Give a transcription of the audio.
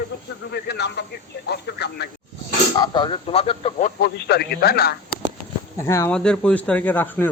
যুগে নাম্বার কি কষ্টের কাম নাকি? আচ্ছা, তোমাদের তো ভোট 25 তারিখে, তাই না? হ্যাঁ, আমাদের 25 তারিখে রাকসুনের।